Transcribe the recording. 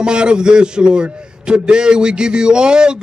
Out of this, Lord. Today we give you all.